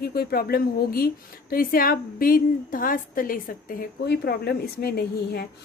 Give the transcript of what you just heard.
की कोई प्रॉब्लम होगी तो इसे आप बिंदास्त ले सकते हैं, कोई प्रॉब्लम इसमें नहीं है।